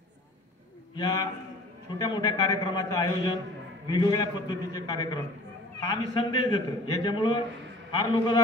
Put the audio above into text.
या छोट्या मोठ्या कार्यक्रमाचं आयोजन, वेगवेगळ्या पद्धतीचे कार्यक्रम, हा आम्ही संदेश देतो. याच्यामुळं फार लोक.